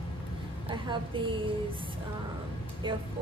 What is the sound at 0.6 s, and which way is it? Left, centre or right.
Speech, centre.